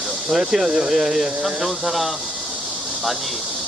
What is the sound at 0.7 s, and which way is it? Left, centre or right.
Speech, centre.